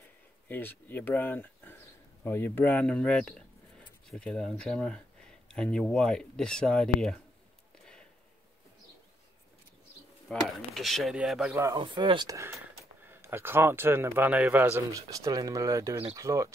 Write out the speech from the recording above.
Is your brown, or your brown and red, so get that on camera, and your white this side here. Right, let me just show you the airbag light on first. I can't turn the van over as I'm still in the middle of doing the clutch.